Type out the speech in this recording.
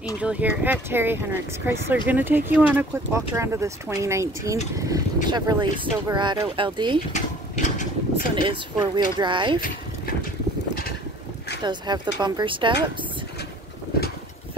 Angel here at Terry Henricks Chrysler, going to take you on a quick walk around of this 2019 Chevrolet Silverado LD. This one is four-wheel drive. Does have the bumper steps.